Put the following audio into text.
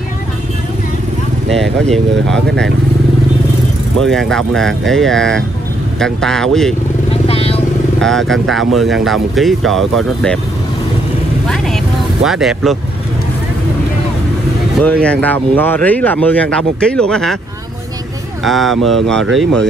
Nè, có nhiều người hỏi cái này nè. 10.000 đồng nè, cái cần tàu quý vị. Cần tàu 10.000 đồng một ký, trời ơi, coi nó đẹp. Quá đẹp luôn. Quá đẹp luôn. 10.000 đồng, ngò rí là 10.000 đồng một ký luôn á hả? 10.000 ký. À, 10 ngò rí 10.